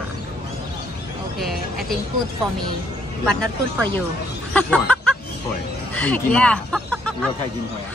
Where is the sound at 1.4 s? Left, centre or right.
Centre.